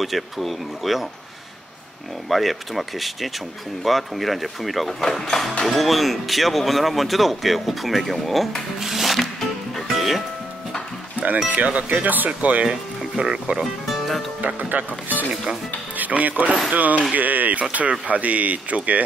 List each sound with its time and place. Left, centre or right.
0.0 s speech: centre
2.2 s speech: centre
5.0 s speech: centre
8.7 s music: centre
11.4 s speech: right
12.6 s speech: centre
13.8 s music: centre
14.4 s speech: right
16.0 s speech: right